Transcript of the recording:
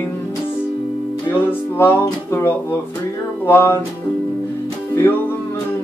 Feel this love flow through your blood. Feel the moon.